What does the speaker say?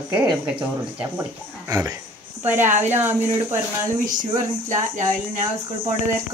നമുക്ക് ചോറ് കുടിച്ചാൽ കുടിക്കാം. അതെ. അപ്പോൾ രാവിലെ മാമിനോട് പിറന്നാൾ വിഷു പറഞ്ഞിട്ടില്ല. രാവിലെ ഞാൻ സ്കൂളിൽ പോകേണ്ട തിരക്ക്.